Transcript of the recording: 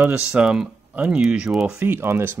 Notice some unusual feet on this